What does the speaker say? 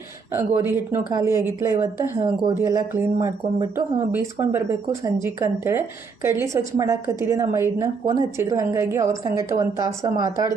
ಗೋಧಿ ಹಿಟ್ಟನ್ನು ಖಾಲಿ ಆಗಿತ್ತಲ್ಲ ಇವತ್ತು. ಗೋಧಿ ಎಲ್ಲ ಕ್ಲೀನ್ ಮಾಡ್ಕೊಂಡ್ಬಿಟ್ಟು ಬೀಸ್ಕೊಂಡು ಬರಬೇಕು ಸಂಜೆಗೆ ಅಂತೇಳಿ. ಕಡ್ಲಿ ಸ್ವಚ್ಛ ಮಾಡಾಕತ್ತಿದ್ದೆ. ನಮ್ಮ ಐದನ್ನ ಫೋನ್ ಹಚ್ಚಿದ್ರು, ಹಾಗಾಗಿ ಅವ್ರ ಸಂಗಟ ಒಂದು ತಾಸು ಮಾತಾಡಿ.